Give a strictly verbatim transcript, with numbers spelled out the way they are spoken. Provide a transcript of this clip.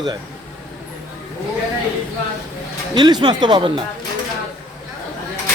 যায়? ইলিশ মাছ তো পাবেন না।